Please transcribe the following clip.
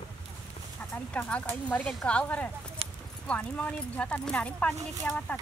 पता नहीं कहाँ गई, मर गई का हरे। पानी मांगनी जाता, भंडारे में पानी लेके आवता।